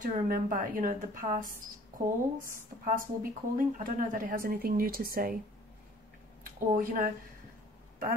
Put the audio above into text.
To remember, you know, the past calls, the past will be calling. I don't know that it has anything new to say. Or, you know, I